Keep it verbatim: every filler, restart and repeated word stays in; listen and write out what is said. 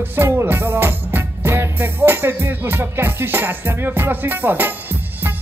Szól az alap, gyertek, ott egy baseball sapkás kisrác nem jön fel a színpadra.